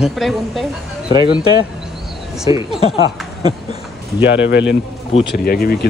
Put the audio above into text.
Pregunté. Pregunté? Sí. यार एवेलिन पूछ रही है कि भी।